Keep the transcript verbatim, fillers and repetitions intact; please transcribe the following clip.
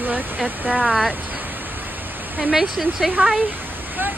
Look at that. Hey Mason, say hi. Hi.